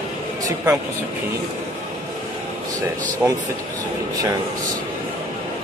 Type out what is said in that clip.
£2 plus repeat. What's this? 150 plus repeat chance.